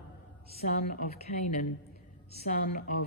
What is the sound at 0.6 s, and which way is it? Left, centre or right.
A woman's voice, left.